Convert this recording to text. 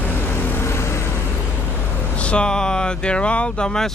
Sa derbal,